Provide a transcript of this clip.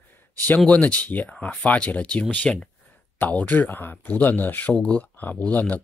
相关的企业啊发起了金融限制，导致啊不断的收割啊，不断的。